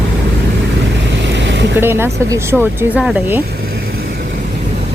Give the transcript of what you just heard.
इकडे ना सगळी शोची झाडं आहे.